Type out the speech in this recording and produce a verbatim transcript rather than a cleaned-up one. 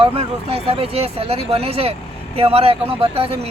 Government રૂલ્સના હિસાબે જે salary બને છે તે અમારા એકાઉન્ટમાં બતાવે છે.